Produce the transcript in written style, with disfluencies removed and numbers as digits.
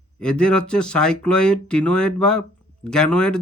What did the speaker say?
এদের হচ্ছে সাইক্লয়েড, টিনয়েড বা গ্যানোয়েড।